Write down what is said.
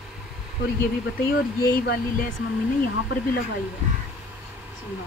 और ये भी बताइए, और यही वाली लेस मम्मी ने यहाँ पर भी लगाई है। सुना।